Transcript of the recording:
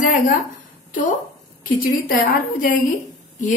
जाएगा तो खिचड़ी तैयार हो जाएगी। ये।